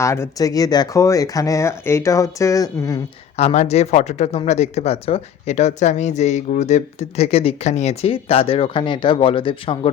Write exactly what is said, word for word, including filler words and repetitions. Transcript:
আর হচ্ছে গিয়ে দেখো এখানে এইটা হচ্ছে আমার যে ফটোটা তোমরা দেখতে পাচ্ছ, এটা হচ্ছে আমি যেই গুরুদেব থেকে দীক্ষা নিয়েছি তাদের ওখানে এটা বলদেব সংঘ।